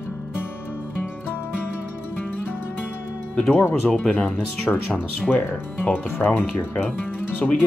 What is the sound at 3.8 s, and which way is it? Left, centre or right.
Speech, centre.